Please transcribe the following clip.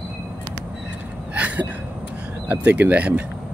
I'm thinking that.